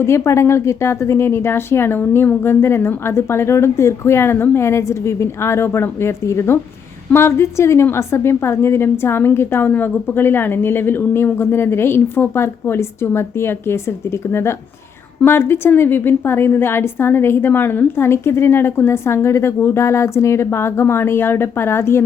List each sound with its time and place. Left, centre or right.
0.0 s a woman's voice: left